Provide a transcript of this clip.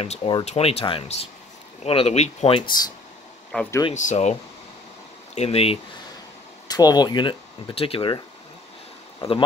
Or 20 times. One of the weak points of doing so in the 12 volt unit in particular are the